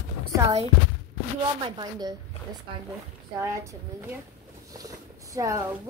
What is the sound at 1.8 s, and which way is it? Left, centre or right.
Speech, centre.